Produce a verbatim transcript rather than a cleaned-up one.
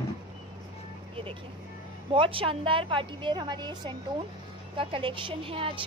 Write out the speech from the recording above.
ये देखिए, बहुत शानदार पार्टी वेयर हमारे सेंटोन का कलेक्शन है आज।